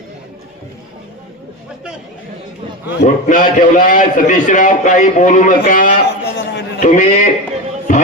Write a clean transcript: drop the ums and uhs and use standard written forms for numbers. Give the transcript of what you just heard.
घुटना ठेवलाय सतीशराव, काही बोलू नका तुम्ही.